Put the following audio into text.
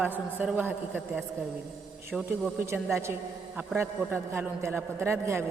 वासून सर्व हकीकत त्यास कळविली. शेवटी गोपीचंदाचे अपराध पोटात घालून त्याला पदरात घ्यावे.